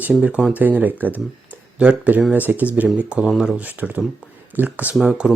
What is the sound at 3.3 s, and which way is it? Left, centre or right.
Speech, centre.